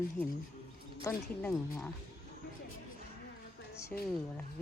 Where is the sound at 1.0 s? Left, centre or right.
Centre.